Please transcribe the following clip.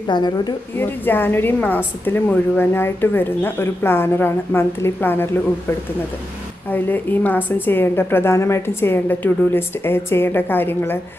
Planar ഈ ഒരു ജാനുവരി മാസത്തിൽ മുഴുവനായിട്ട് വരുന്ന ഒരു പ്ലാനറാണ് മന്ത്ലി പ്ലാനറിൽ ഉൾപ്പെടുത്തുന്നത്. അതിൽ ഈ മാസം ചെയ്യേണ്ട, പ്രധാനമായിട്ടും ചെയ്യേണ്ട to do list, ചെയ്യേണ്ട കാര്യങ്ങൾ,